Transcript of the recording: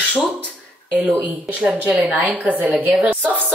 פשוט אלוהי. יש להם ג'ל עיניים כזה לגבר. סוף.